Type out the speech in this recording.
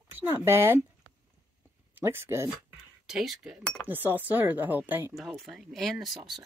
It's not bad. Looks good. Tastes good. The salsa or the whole thing? The whole thing. And the salsa.